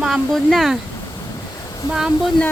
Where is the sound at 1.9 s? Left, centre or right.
Centre.